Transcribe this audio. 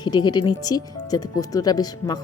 ঘেটে ঘেটে নিচ্ছি যাতে পোস্তটা বেশ মাখো।